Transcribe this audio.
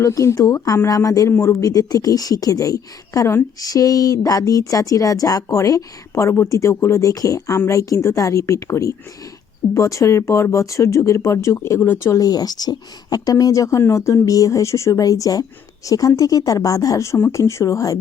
কিন্তু আমরা আমাদের মুরব্বীদের থেকেই শিখে যাই, কারণ সেই দাদি চাচিরা যা করে পরবর্তীতে ওগুলো দেখে আমরাই কিন্তু তা রিপিট করি। বছরের পর বছর, যুগের পর যুগ এগুলো চলেই আসছে। একটা মেয়ে যখন নতুন বিয়ে হয়ে শ্বশুরবাড়ি যায়, সেখান থেকেই তার বাধার সম্মুখীন শুরু হয়।